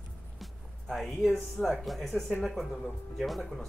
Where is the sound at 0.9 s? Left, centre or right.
Centre.